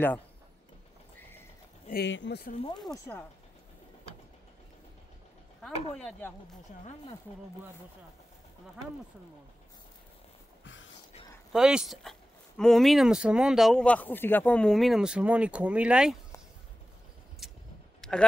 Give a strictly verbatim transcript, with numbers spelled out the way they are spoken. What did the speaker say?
Мусулмон боша, ҳам бояд яҳуд боша, ҳам насоро бояд боша ва ҳам мусулмон. То есть муъмину мусулмон дар он вақт, гуфти гапҳо, муъмину мусулмони комилай.